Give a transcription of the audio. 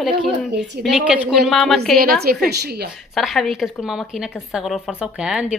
ولكن ملي كتكون ماما كاينه في عشية. صراحة ملي كتكون ماما كاينه كنستغلوا الفرصة وكندير.